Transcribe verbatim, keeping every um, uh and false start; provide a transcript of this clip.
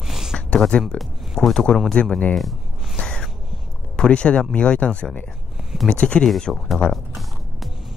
てか全部、こういうところも全部ね、ポリッシャーで磨いたんですよね。めっちゃ綺麗でしょ。だから。